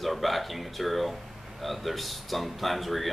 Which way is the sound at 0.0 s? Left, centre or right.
Centre.